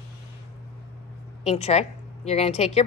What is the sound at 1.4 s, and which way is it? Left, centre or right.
A woman's voice, centre.